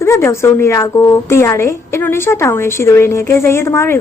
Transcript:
သူမပျောက်ဆုံးနေတာကိုသိရတဲ့ အင်ဒိုနီးရှားတာဝန်ရှိသူတွေနဲ့ ကယ်ဆယ်ရေးသမားတွေ